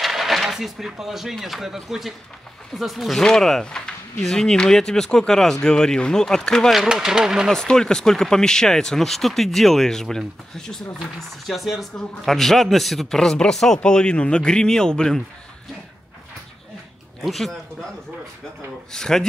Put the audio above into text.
У нас есть предположение, что этот котик заслуживает... Жора, извини, но я тебе сколько раз говорил. Ну, открывай рот ровно настолько, сколько помещается. Ну, что ты делаешь, блин? Хочу сразу отнести. Сейчас я расскажу про От жадности тут разбросал половину, нагремел, блин. Лучше Я не знаю куда, но Жора всегда торопится. Сходи.